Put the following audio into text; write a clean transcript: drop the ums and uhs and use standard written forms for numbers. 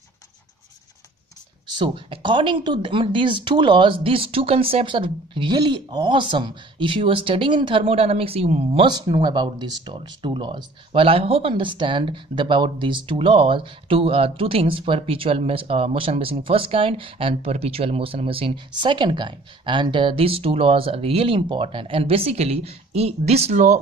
So according to these two laws, these two concepts are really awesome. If you are studying in thermodynamics, you must know about these two laws. Well, I hope understand about these two laws, two things, perpetual motion machine first kind and perpetual motion machine second kind. And these two laws are really important. And basically, this law